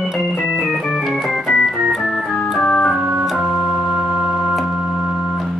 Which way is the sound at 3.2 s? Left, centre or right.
Centre.